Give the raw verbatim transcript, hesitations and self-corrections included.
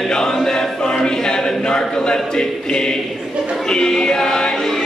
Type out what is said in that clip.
And on that farm he had a narcoleptic pig. E I E.